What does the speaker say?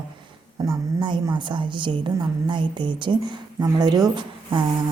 അപ്പോൾ നന്നായി മസാജ് ചെയ്ത് നന്നായി തേച്ച് നമ്മളൊരു.